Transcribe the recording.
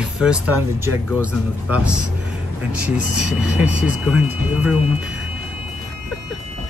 First time that Jack goes on the bus and she's going to everyone.